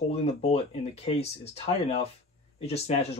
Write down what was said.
Holding the bullet in the case is tight enough, it just smashes.